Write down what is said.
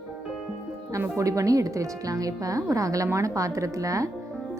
நம்ம பொடி பண்ணி எடுத்து வச்சுக்கலாங்க. இப்போ ஒரு அகலமான பாத்திரத்தில்